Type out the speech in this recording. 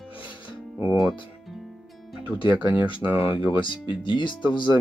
Вот. Тут я, конечно, велосипедистов